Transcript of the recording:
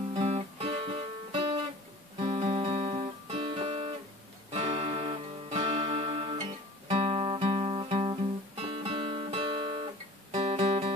(no speech)